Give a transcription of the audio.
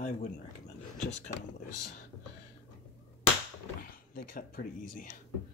I wouldn't recommend it. Just cut them loose. They cut pretty easy.